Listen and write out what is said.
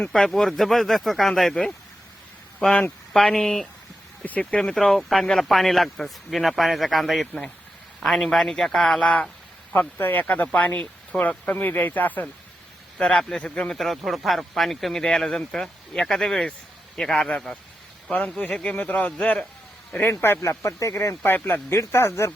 पाईपवर जबरदस्त कांदा येतोय, पण पाणी शेतकरी मित्र, कांद्याला पाणी लागतंच, बिना पाण्याचा कांदा येत नाही. आणि पाणीच्या काळाला फक्त एखादं पाणी थोडं कमी द्यायचं असेल तर आपल्या शेतकरी मित्र थोडंफार पाणी कमी द्यायला जमतं एखाद्या वेळेस एक अर्धा तास. परंतु शेतकरी मित्र, जर रेन पाईपला, प्रत्येक रेन पाईपला 1.5 तास जर.